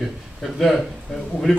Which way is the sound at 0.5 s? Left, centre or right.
Centre.